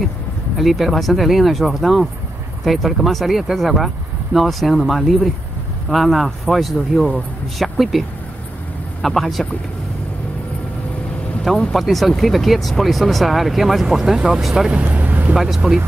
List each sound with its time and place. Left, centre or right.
0.6 s speech: centre
7.6 s a sound: centre
9.0 s speech: centre
11.7 s speech: centre
15.0 s vehicle: right
15.3 s speech: centre